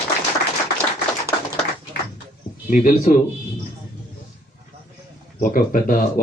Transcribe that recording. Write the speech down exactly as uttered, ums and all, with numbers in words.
మీకు తెలుసు, ఒక పెద్ద.